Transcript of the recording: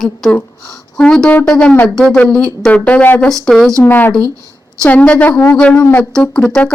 ಇತ್ತು. ಹೂದೋಟದ ಮಧ್ಯದಲ್ಲಿ ದೊಡ್ಡದಾದ ಸ್ಟೇಜ್ ಮಾಡಿ ಚಂದದ ಹೂಗಳು ಮತ್ತು ಕೃತಕ.